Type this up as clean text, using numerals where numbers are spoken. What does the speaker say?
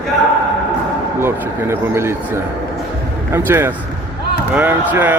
Хлопчики, не помиліться. МЧС. МЧС.